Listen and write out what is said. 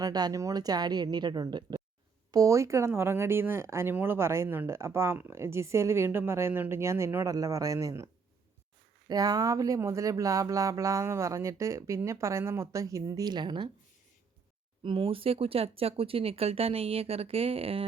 പറഞ്ഞിട്ട് അനുമോള് ചാടി എണ്ണീറ്റിട്ടുണ്ട്. പോയി കിടന്നുറങ്ങടീന്ന് അനുമോള് പറയുന്നുണ്ട്. അപ്പോൾ ജിസേൽ വീണ്ടും പറയുന്നുണ്ട്, ഞാൻ നിന്നോടല്ല പറയുന്നതെന്ന്. രാവിലെ മുതൽ blah blah blah എന്ന് പറഞ്ഞിട്ട് പിന്നെ പറയുന്ന മൊത്തം ഹിന്ദിയിലാണ്. മൂസെ കുച്ച് അച്ചാ കുച്ച് നിക്കൽത്താ നെയ്യേ കർക്കെ.